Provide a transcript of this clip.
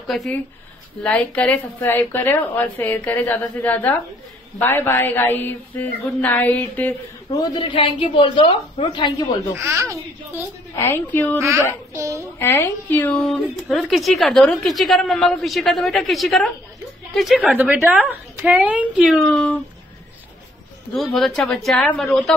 कैसी लाइक करें, सब्सक्राइब करें और शेयर करें ज्यादा से ज्यादा। Bye bye guys, good night. Rudra thank you बोल दो, रुद्र thank you बोल दो, thank you Rudra, thank you. Rudra किसी कर दो, रुद्र किसी करो, मम्मा को किसी कर दो बेटा, किसी करो, किसी कर दो बेटा, thank you. दूध बहुत अच्छा बच्चा है, मैं रोता।